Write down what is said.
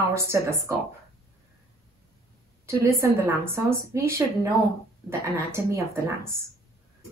Our stethoscope. To listen the lung sounds, we should know the anatomy of the lungs.